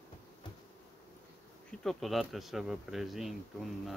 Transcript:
Și totodată să vă prezint un